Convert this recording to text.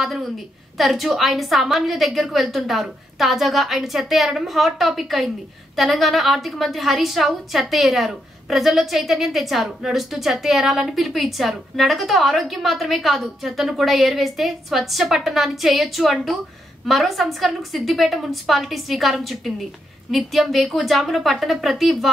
వాదన ఉంది. తరచూ ఆయన సామాన్యుల దగ్గరకు వెళ్తుంటారు. తాజాగా ఆయన చెత్త ఏరడం హాట్ టాపిక్ అయింది. తెలంగాణ ఆర్థిక మంత్రి హరీష్ రావు చెత్త ఏరారు. ప్రజల్లో చైతన్యం తెచ్చారు. నడుస్తూ చెత్త ఏరాలని పిలుపు ఇచ్చారు. నడకతో ఆరోగ్యం మాత్రమే కాదు, చెత్తను కూడా ఏరివేస్తే స్వచ్ఛ పట్టణాన్ని చేయొచ్చు అంటూ మరో సంస్కరణకు సిద్దిపేట మున్సిపాలిటీ శ్రీకారం చుట్టింది. నిత్యం వేకువజామున పట్టణ ప్రతి